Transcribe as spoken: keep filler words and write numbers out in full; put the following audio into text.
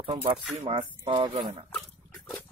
প্রথম ভাবছি মাছ পাওয়া যাবে না।